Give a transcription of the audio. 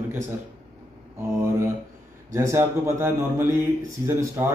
है सर। और जैसे आपको पता है, normally season start.